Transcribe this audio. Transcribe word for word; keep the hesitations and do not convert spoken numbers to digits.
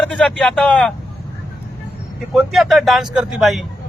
जाती आता. ती कोणती आता डान्स करती बाई?